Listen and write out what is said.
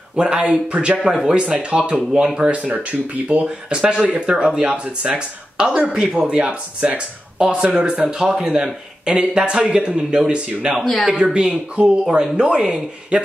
When I project my voice and I talk to one person or two people, especially if they're of the opposite sex, other people of the opposite sex also notice that I'm talking to them, and that's how you get them to notice you. Now, if you're being cool or annoying, you have